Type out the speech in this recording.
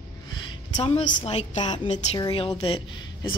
It's almost like that material that is